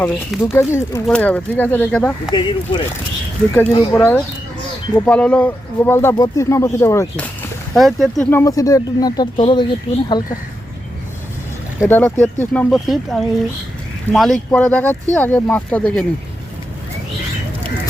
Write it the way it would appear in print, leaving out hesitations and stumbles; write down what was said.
হবে, 2 কেজি উপরে হবে। ঠিক আছে, রেখে দাও। 2 কেজির উপরে। 2 কেজির উপরে হবে। গোপাল হলো, গোপালদা 32 নম্বর সিটে পড়েছি। এই 33 নম্বর সিটে একটু নেটটা তোলো দেখি একটুখানি হালকা। এটা হলো 33 নম্বর সিট। আমি মালিক পরে দেখাচ্ছি, আগে মাছটা দেখে নিই।